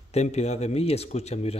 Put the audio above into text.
Ten piedad de mí y escucha mi oración.